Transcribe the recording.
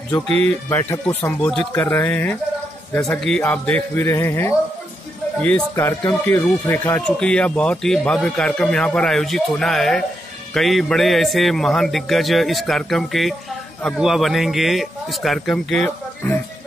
जो कि बैठक को संबोधित कर रहे हैं। जैसा कि आप देख भी रहे हैं, ये इस कार्यक्रम की रूपरेखा, चूंकि यह बहुत ही भव्य कार्यक्रम यहाँ पर आयोजित होना है। कई बड़े ऐसे महान दिग्गज इस कार्यक्रम के अगुआ बनेंगे। इस कार्यक्रम के।